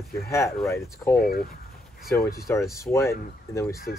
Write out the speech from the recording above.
With your hat right, it's cold. So when she started sweating, and then we stood.